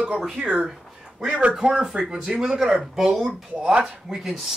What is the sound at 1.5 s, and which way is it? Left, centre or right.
Speech, centre.